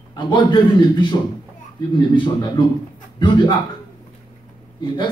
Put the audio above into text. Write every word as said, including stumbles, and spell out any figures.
And God gave him a vision, gave him a mission that, look, build the ark. In.